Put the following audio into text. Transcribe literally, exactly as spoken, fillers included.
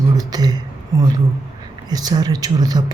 ಬಿಡುತ್ತೆ. ಹೌದು, S R H ವಿರುದ್ಧ.